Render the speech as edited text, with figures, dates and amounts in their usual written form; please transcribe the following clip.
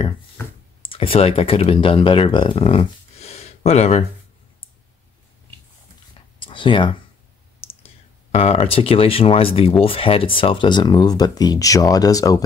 I feel like that could have been done better, but whatever. So yeah. Articulation-wise, the wolf head itself doesn't move, but the jaw does open.